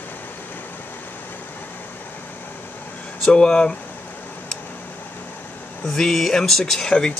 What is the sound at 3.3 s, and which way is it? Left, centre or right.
Speech, centre.